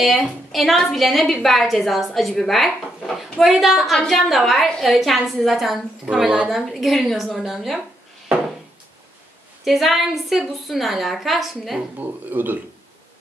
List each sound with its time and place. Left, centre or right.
0.0 s a woman's voice: centre
6.2 s a woman's voice: centre
6.5 s a woman's voice: centre
9.7 s a woman's voice: centre
12.0 s speech: right